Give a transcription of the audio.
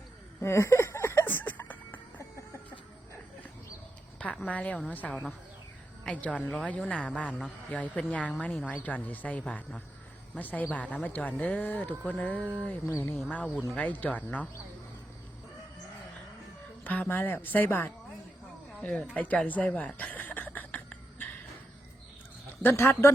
พระมาแล้วเนาะสาวเนาะ ไอ้จอนรออยู่หน้าบ้านเนาะเดี๋ยวให้เพิ่นย่างมานี่เนาะไอ้จอนสิใส่บาตรเนาะ มาใส่บาตรนะมาจอนเด้อทุกคนเอ้ยมื้อนี้มาเอาบุญกับไอ้จอนเนาะ พามาแล้วใส่บาตร เออไอ้จอนใส่บาตร Don't touch, don't.